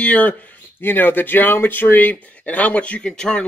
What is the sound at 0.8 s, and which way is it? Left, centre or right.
Speech, left.